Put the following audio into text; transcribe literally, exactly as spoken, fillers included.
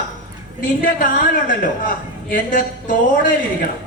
നിന്റെ കാലുണ്ടല്ലോ എന്റെ തോടയിലിരിക്കണം.